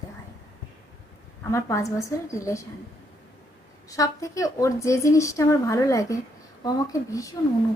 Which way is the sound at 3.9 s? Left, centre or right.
Centre.